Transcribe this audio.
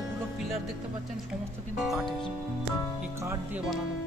Pillar দেখতে পাচ্ছেন সমস্ত কিন্তু কাঠের, এই কাঠ দিয়ে বানানো।